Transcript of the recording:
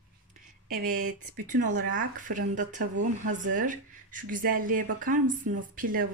Evet, bütün olarak fırında tavuğum hazır. Şu güzelliğe bakar mısınız? Pilavı.